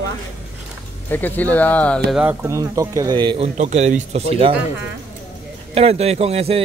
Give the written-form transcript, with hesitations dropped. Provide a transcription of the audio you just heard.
Es que sí le da como un toque de vistosidad. Pero entonces con ese.